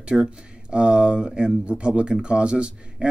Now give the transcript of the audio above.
And Republican causes.